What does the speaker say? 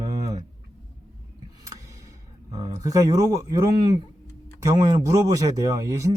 그러니까 요런 경우에는 물어보셔야 돼요. 이.